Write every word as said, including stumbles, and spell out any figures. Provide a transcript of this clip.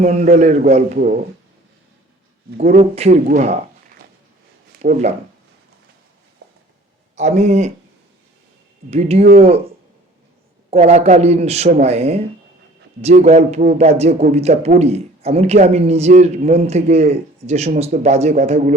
মণ্ডলের গল্প গোরক্ষের গুহা পড়লাম। আমি ভিডিও করাকালীন সময়ে যে গল্প বা যে কবিতা পড়ি, এমনকি আমি নিজের মন থেকে যে সমস্ত বাজে কথাগুলো।